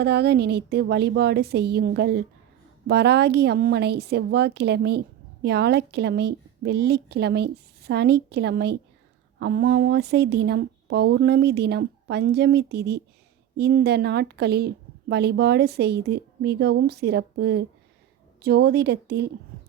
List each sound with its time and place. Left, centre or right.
0.0 s a woman's voice: right